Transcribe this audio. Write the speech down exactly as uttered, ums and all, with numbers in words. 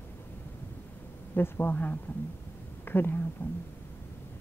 This will happen, could happen.